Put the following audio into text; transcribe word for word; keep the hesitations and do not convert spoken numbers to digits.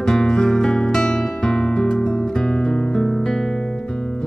(no speech)